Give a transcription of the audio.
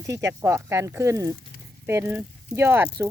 ที่จะเกาะกันขึ้นเป็นยอดสูง